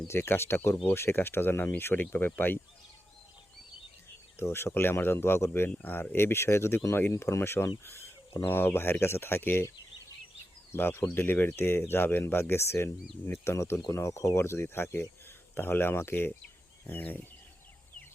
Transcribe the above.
যে কাজটা করব সে কাজটা যেন আমি সঠিকভাবে পাই। তো সকলে আমার জন্য দোয়া করবেন। আর এ বিষয়ে যদি কোনো ইনফরমেশন কোনো ভাইয়ের কাছে থাকে বা ফুড ডেলিভারিতে যাবেন বা গেছেন, নিত্য নতুন কোনো খবর যদি থাকে তাহলে আমাকে।